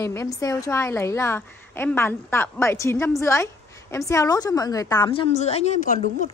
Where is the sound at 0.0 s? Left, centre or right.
Centre.